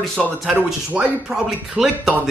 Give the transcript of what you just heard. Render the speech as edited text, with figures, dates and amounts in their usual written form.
Saw the title, which is why you probably clicked on